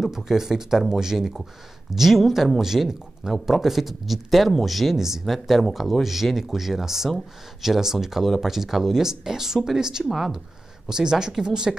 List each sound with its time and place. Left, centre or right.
0.0 s speech: centre
5.2 s speech: centre